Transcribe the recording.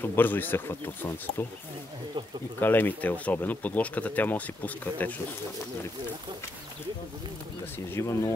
Бързо изсъхват от слънцето. И калемите особено. Подложката тя може да си пуска течност, нали, да си е жива, но